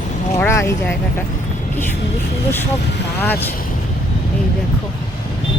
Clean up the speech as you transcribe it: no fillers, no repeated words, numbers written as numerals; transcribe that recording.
ভরা এই জায়গাটা, কি সুন্দর সুন্দর সব গাছ। এই দেখো।